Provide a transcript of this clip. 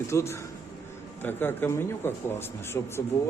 І тут така каменюка класна, щоб це було.